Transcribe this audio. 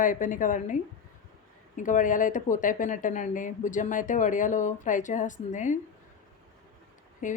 అయిపోయినాయి కదండి. ఇంకా వడియాలు అయితే పూర్తి అయిపోయినట్టేనండి. బుజ్జమ్మ అయితే వడియాలు ఫ్రై చేసేస్తుంది. ఇవి.